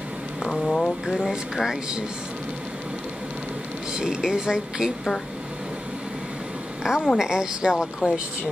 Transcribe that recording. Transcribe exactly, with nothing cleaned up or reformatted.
Oh, goodness gracious. She is a keeper. I want to ask y'all a question.